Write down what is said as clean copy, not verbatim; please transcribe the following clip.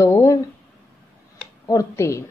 2 और 3।